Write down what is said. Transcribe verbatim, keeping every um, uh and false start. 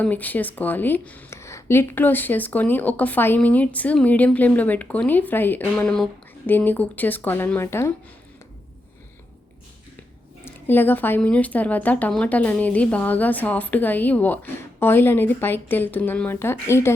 Mix చేసుకోవాలి. Lid close చేసుకొని ఒక five minutes medium ఫ్లేమ్లో పెట్టుకొని ఫ్రై మనము దీన్ని కుక్ చేసుకోవాలన్నమాట. ఇలాగ ఫైవ్ మినిట్స్ తర్వాత టమాటాలు అనేది బాగా సాఫ్ట్గా అయ్యి ఆయిల్ అనేది పైకి తేలుతుందనమాట. ఈ టైం.